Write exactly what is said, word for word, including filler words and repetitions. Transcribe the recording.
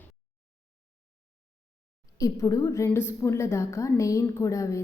ఇప్పుడు రెండు స్పూన్ల దాకా నెయ్యిని కూడా.